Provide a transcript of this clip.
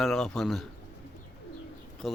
Kapanı.